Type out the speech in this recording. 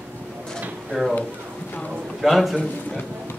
Carol Johnson.